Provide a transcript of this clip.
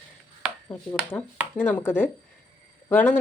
ആക്കി കൊടുക്കാം. ഇനി നമുക്കിത് വേണമെന്നുണ്ടെങ്കിൽ.